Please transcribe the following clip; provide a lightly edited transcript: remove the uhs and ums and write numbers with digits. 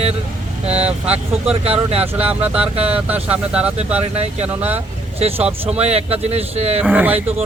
ফাঁক ফোকর কারণে আসলে আমরা তার সামনে দাঁড়াতে পারি নাই, কেননা সে সব সময় একটা জিনিস প্রবাহিত।